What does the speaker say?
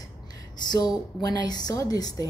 So when I saw this thing,